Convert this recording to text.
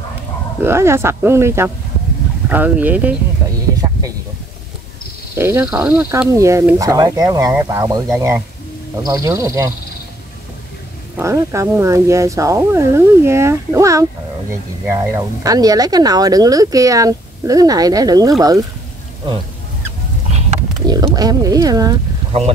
Rửa cho sạch luôn đi chồng. Ừ vậy đi. Sắt cái gì vậy nó khỏi mất công về mình sổ. Mới kéo ngang cái tàu bự chạy ngang. Tưởng nó dướng rồi chứ. Khỏi mất công mà về sổ lưới ra, đúng không? Dây chì gai đâu. Anh về lấy cái nồi đựng lưới kia anh, lưới này để đựng lưới bự. Ừ. Nhiều lúc em nghĩ là không.